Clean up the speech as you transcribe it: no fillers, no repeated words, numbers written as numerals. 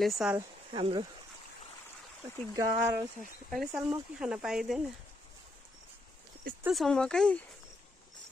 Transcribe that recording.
साल हाम्रो कति गाह्रो छ। अहिले साल मकै खान पाइँदैन, यस्तो छ मकै।